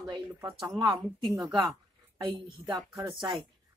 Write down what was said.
ꯑꯩ ꯂꯨꯄꯥ 500ꯃꯨꯛ ꯇꯤꯡꯉꯒ ꯑꯩ ꯍꯤꯗꯥꯛ ꯈꯔ ꯆꯥꯏ꯫